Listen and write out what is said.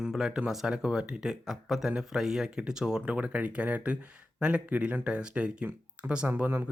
സിമ്പിളായിട്ട് മസാല ഒക്കെ പുരട്ടിയിട്ട് അപ്പം തന്നെ ഫ്രൈ ആക്കിയിട്ട് ചോറിന്റെ കൂടെ കഴിക്കാനായിട്ട് നല്ല കിടിലൻ ടേസ്റ്റ് ആയിരിക്കും. അപ്പോൾ സംഭവം നമുക്ക്.